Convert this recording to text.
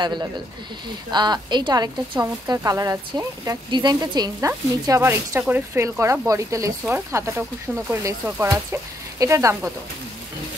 Available. এইটা আরেকটা চমৎকার কালার আছে, এটা ডিজাইনটা চেঞ্জ না, নিচে আবার এক্সট্রা করে ফ্রেল করা, বডিতে লেস ওয়ার্ক, হাতাটাও খুব সুন্দর করে লেস ওয়ার্ক করা আছে। এটার দাম কত?